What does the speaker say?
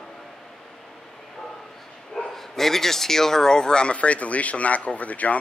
Maybe just heel her over. I'm afraid the leash will knock over the jump.